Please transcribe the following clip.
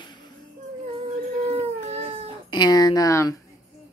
And